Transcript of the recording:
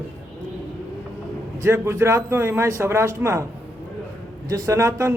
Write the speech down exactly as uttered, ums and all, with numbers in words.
જે ગુજરાતનો, એમાંય સૌરાષ્ટ્રમાં જે સનાતન.